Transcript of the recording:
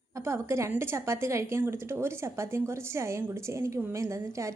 അപ്പോൾ അവൾക്ക് 2 ചപ്പാത്തി കഴിക്കാൻ കൊടുത്തിട്ട് ഒരു ചപ്പാത്തിയും കുറച്ച് ചായയും കുടിച്ച് എനിക്ക് ഉമ്മയും തന്ന്.